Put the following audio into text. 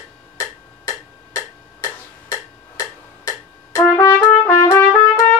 (no speech)